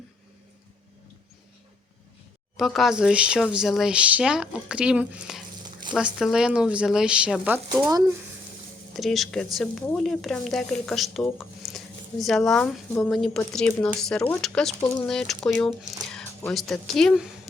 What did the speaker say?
Показую, що взяли ще, окрім пластилину, взяли ще батон, трішки цибулі, прям декілька штук взяла, бо мені потрібно сирочки з полуничкою. Ось такі.